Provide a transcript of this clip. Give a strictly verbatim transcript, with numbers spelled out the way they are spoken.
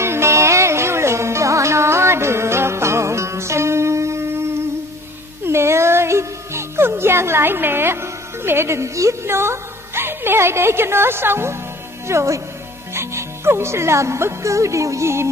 Mẹ liêu lượng cho nó được tồn sinh. Mẹ ơi, con van lại mẹ, mẹ đừng giết nó, mẹ hãy để cho nó sống, rồi con sẽ làm bất cứ điều gì.